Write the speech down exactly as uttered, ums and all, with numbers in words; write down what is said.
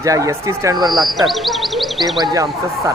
ज्या S T स्टँडवर लागतात ते म्हणजे आमचं सात.